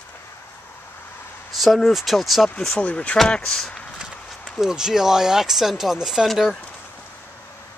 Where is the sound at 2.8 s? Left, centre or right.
Left.